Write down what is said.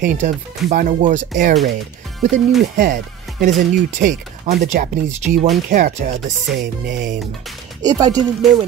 Paint of Combiner Wars Air Raid with a new head and is a new take on the Japanese G1 character of the same name. If I didn't know